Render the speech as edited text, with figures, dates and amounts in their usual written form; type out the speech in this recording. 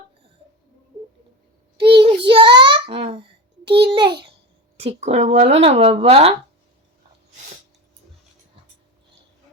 300 হ্যাঁ। তিনে। ঠিক করে বলো না বাবা।